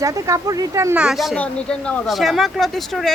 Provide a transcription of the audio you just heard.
যাতে কাপড় রিটার্ন না আসে। রিটার্ন নেওয়া যাবে না। শ্যামা ক্লথ স্টোর।